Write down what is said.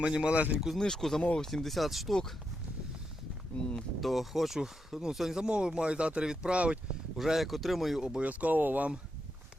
Мені малесеньку знижку, замовив 70 штук. То хочу, ну, сьогодні замовив, маю завтра відправити. Вже як отримаю, обов'язково вам.